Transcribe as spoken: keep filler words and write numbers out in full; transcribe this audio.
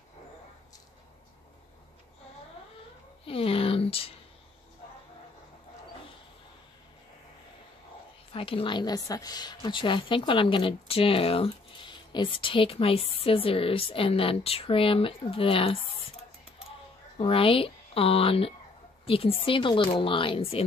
And if I can line this up, actually I think what I'm gonna do is take my scissors and then trim this right on. You can see the little lines in.